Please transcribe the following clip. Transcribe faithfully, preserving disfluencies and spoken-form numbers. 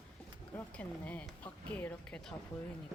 그렇겠네. 밖에 이렇게 다 보이니까.